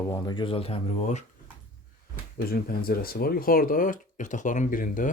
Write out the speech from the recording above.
Qabağında gözəl təmiri var. Özünün pəncərəsi var. Yuxarıda yataqların birində.